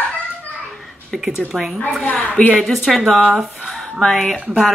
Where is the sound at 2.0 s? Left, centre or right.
Left.